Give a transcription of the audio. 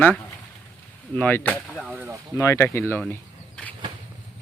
না, নয়টা, নয়টা কিনলো উনি।